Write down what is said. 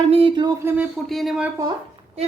Minute লো ফ্লেমে ফুটিয়ে নেওয়ার পর।